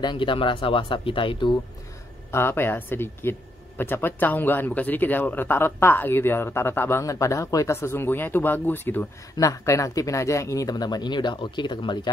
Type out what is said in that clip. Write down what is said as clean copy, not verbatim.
Kadang kita merasa WhatsApp kita itu apa ya, sedikit pecah-pecah unggahan, bukan sedikit ya, retak-retak gitu ya, retak-retak banget. Padahal kualitas sesungguhnya itu bagus gitu. Nah, kalian aktifin aja yang ini teman-teman. Ini udah oke, kita kembalikan.